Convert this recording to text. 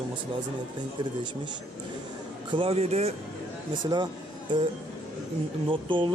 Olması lazım. Evet, renkleri değişmiş. Klavyede mesela notlu.